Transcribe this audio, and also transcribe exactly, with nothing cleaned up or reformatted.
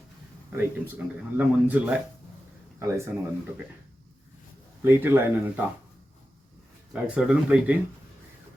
Items കണ്ടില്ലേ? നല്ല മൊഞ്ചുള്ള കളേഴ്സാണ് വന്നിട്ടൊക്കെ. പ്ലേറ്റ് ഉള്ള തന്നെയാണ് കേട്ടോ. ബാക്ക് സൈഡിലും പ്ലേറ്റ്.